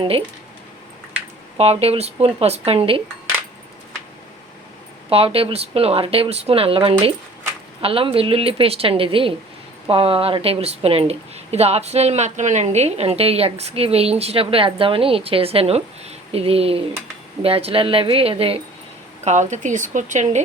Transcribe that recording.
అండి. పావు table spoon పసుపు అండి. పావు టేబుల్ స్పూన్, అర టేబుల్ స్పూన్ అల్లం అండి. అల్లం వెల్లుల్లి పేస్ట్ అండి ఇది అర టేబుల్ స్పూన్ అండి. ఇది ఆప్షనల్ మాత్రమేనండి. అంటే ఎగ్స్కి వేయించేటప్పుడు వేద్దామని చేశాను. ఇది బ్యాచిలర్లు అవి అదే కావాలితే తీసుకోవచ్చండి.